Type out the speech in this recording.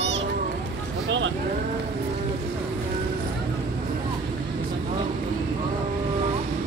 Apa, Mas?